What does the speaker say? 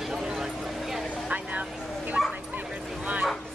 I know. He was my favorite in the line.